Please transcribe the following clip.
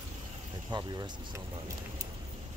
They probably arrested somebody.